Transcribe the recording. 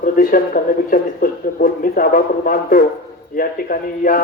प्रदर्शन करण्यापेक्षा मी स्पष्ट बोल, मीच आभार मानतो. या ठिकाणी या.